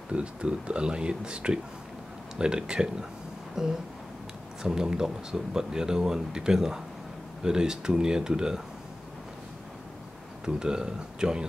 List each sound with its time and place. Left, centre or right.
0.1 s speech: right
10.4 s speech: centre